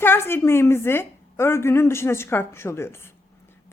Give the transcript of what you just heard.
Ters ilmeğimizi örgünün dışına çıkartmış oluyoruz.